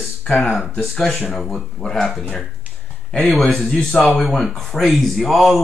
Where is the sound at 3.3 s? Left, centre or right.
Centre.